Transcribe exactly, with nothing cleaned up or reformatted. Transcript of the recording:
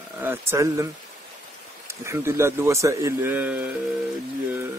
تعلم. الحمد لله هاد الوسائل.